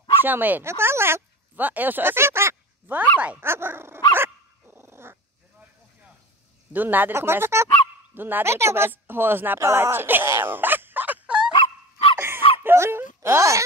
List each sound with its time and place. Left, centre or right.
0.2 s speech: right
0.7 s speech: right
1.6 s speech: right
3.0 s speech: right
3.4 s dog: right
6.7 s speech: right
7.2 s speech: right
8.5 s speech: right
9.6 s speech: right
10.2 s a sound: right
11.2 s fowl: centre
12.2 s a sound: right